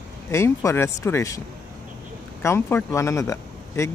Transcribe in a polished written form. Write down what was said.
Aim for restoration. Comfort one another.